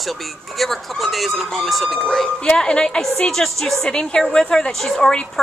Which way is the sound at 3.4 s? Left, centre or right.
Centre.